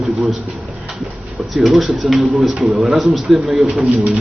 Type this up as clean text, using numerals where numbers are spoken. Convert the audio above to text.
Обов'язково. Оці гроші це не обов'язково, але разом з тим ми його формуємо.